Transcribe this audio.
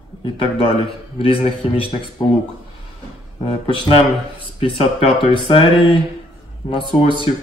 і так далі, різних хімічних сполук. Почнемо з 55-ї серії насосів.